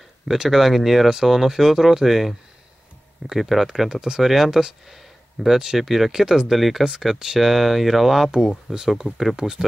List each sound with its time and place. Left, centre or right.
0.3 s speech: centre